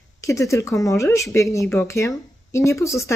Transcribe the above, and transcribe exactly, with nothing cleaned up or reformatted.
Kiedy tylko możesz, biegnij bokiem i nie pozostań.